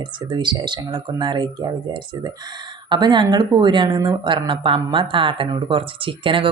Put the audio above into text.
വിചാരിച്ചത്, വിശേഷങ്ങളൊക്കെ ഒന്ന് അറിയിക്കുക വിചാരിച്ചത്. അപ്പോൾ ഞങ്ങൾ പോരുകയാണെന്ന് പറഞ്ഞപ്പോൾ അമ്മ താട്ടനോട് കുറച്ച് ചിക്കനൊക്കെ.